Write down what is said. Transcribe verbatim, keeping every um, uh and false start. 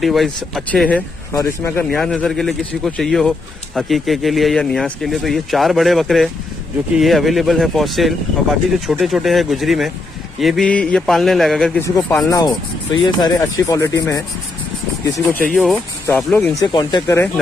Wise अच्छे हैं। और इसमें अगर नियाज नज़र के लिए किसी को चाहिए हो, हकीके के लिए या नियाज के लिए, तो ये चार बड़े बकरे हैं जो कि ये अवेलेबल है फॉर सेल। और बाकी जो छोटे छोटे हैं गुजरी में, ये भी ये पालने लायक, अगर किसी को पालना हो तो ये सारे अच्छी क्वालिटी में है। किसी को चाहिए हो तो आप लोग इनसे कांटेक्ट करें।